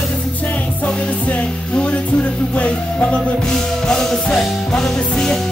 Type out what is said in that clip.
Legacy chains, talking the same, do it in two different ways. All of a B, all of a C, all of a C.